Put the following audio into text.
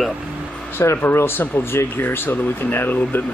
Set up a real simple jig here so that we can add a little bit of